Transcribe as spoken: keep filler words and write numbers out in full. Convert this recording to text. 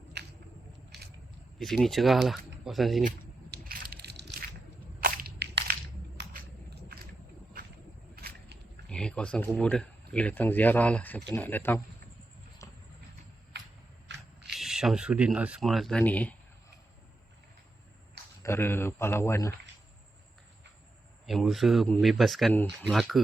Di sini cerah lah kawasan sini. Ni kawasan kubur dia. Boleh datang ziarah lah siapa nak datang. Syamsuddin Al-Samaratani eh. Antara pahlawan lah yang berusaha membebaskan Melaka.